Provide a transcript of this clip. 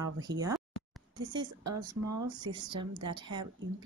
Here. This is a small system that have